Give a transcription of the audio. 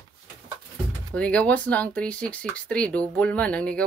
So nigawas na ang 3663, double man ang nigawas.